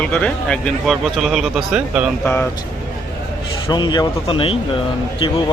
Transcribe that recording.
করে একদিন পর পর চলাচল করতেছে, কারণ তার সঙ্গী আপাতত নেই, কারণ টিপু।